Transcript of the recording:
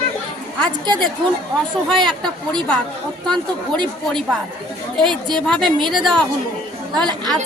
আজকে দেখুন অসহায় একটা পরিবার, অত্যন্ত গরিব পরিবার, এই যেভাবে মেরে দেওয়া হলো, তাহলে আজ।